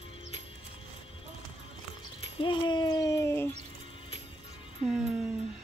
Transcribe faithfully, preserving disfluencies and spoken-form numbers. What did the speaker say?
Yay! Hmm.